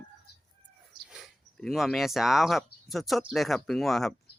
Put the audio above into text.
เป็นงัวแม่สาวครับ สดๆเลยครับ เป็นงัวครับ